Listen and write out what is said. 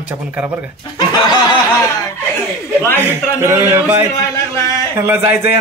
पण करा बरं का. बाय मित्रांनो, लय तर बाय. उशीर व्हायला लागलाय. त्यांना जायचंय.